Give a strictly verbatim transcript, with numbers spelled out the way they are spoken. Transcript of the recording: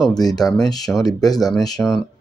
Of the dimension, the best dimension.